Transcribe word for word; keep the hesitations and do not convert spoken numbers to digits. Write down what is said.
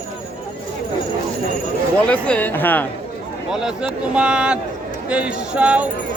বলেছে। হ্যাঁ। বলেছে তোমার তেইশশো।